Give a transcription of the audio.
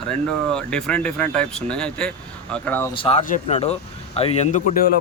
రెండు different different types ఉన్నాయి. అయితే అక్కడ ఒక సార్ చెప్పినాడు, అవి ఎందుకు డెవలప్.